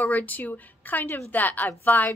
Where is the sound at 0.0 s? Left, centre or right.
Left.